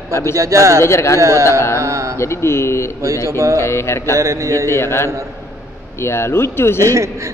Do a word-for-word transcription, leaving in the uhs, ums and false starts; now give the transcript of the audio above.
Batu Jajar. Habis Batu Jajar kan, Iya, botak kan. Ah. Jadi di dinaikin Bayu coba kayak haircut gitu biarin, iya, iya, ya kan. Benar. Ya lucu sih.